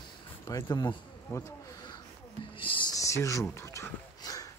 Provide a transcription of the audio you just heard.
Поэтому вот сижу тут.